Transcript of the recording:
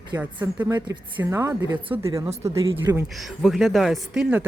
5 см, ціна 999 гривень. Виглядає стильно.